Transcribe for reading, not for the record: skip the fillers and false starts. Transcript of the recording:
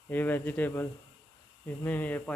ये वेजिटेबल जितने भी है।